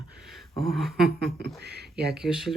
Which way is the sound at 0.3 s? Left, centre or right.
Centre.